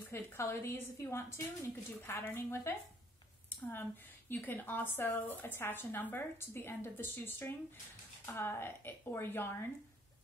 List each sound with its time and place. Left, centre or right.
0.1 s a woman's voice: left